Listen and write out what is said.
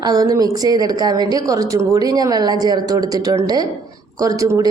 അതൊന്ന് മിക്സ് ചെയ്തെടുക്കാൻ വേണ്ടി കുറച്ചും കൂടി ഞാൻ വെള്ളം ചേർത്ത് കൊടുത്തിട്ടുണ്ട്. കുറച്ചും കൂടി.